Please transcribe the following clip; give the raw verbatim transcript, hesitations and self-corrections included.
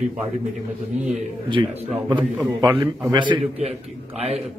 Party meeting में तो नहीं ये जी, फैसला होगा। मतलब तो पार्लियामेंट वैसे जो।